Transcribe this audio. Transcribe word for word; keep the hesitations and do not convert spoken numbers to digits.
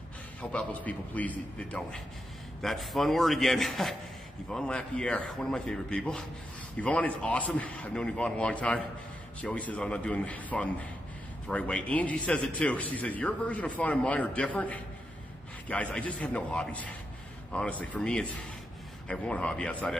Help out those people, please, that don't. That fun word again. Yvonne Lapierre, one of my favorite people. Yvonne is awesome. I've known Yvonne a long time. She always says I'm not doing fun the right way. Angie says it too. She says, your version of fun and mine are different. Guys, I just have no hobbies. Honestly, for me, it's, I have one hobby outside of